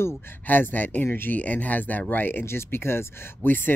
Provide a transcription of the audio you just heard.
Has that energy and has that right. And just because we send